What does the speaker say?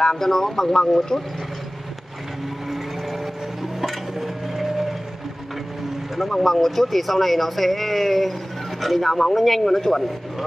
Làm cho nó bằng bằng một chút. Cho nó bằng bằng một chút thì sau này nó sẽ mình đào móng nó nhanh và nó chuẩn.